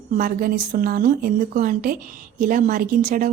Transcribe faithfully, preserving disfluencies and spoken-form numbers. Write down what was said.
మరగనిస్తున్నాను. ఎందుకు అంటే ఇలా మరిగించడం.